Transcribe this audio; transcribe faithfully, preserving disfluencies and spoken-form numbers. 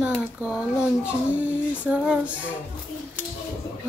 I call on Jesus.